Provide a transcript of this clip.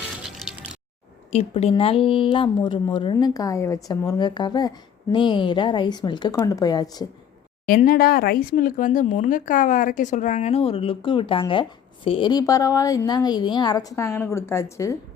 இப்படி நல்லா மொறு மொறுன்னு காய வச்ச முருங்கைக்காவை நேராக ரைஸ் மில்க்கு கொண்டு போயாச்சு. என்னடா ரைஸ் மில்லுக்கு வந்து முருங்கைக்காவை அரைக்க சொல்கிறாங்கன்னு ஒரு லுக்கு விட்டாங்க. சரி பரவாயில்ல, இந்தாங்க இதையும் அரைச்சிட்டாங்கன்னு கொடுத்தாச்சு.